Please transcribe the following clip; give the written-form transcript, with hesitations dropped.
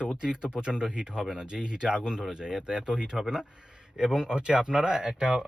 অতিরিক্ত প্রচণ্ড হিট হবে না, যেই হিটে আগুন ধরে যায় এত এত হিট হবে না। এবং হচ্ছে আপনারা একটা